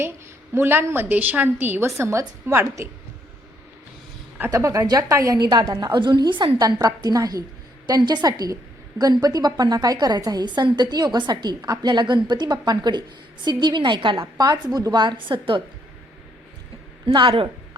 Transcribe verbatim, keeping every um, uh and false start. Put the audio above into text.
मुलांमध्ये शांती व समज वाढते. आता बघा, ज्या ताई आणि दादांना अजूनही संतान प्राप्ती नाही त्यांच्यासाठी गणपती बाप्पांना काय करायचं आहे? संतती योगासाठी आपल्याला गणपती बाप्पांकडे सिद्धिविनायकाला पाच बुधवार सतत नारळ.